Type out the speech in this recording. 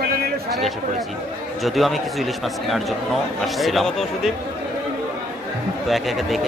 জিজ্ঞাসা করেছি। যদিও আমি কিছু ইলিশ মাছ কেনার জন্য আসছিলাম, তো একে একে দেখে।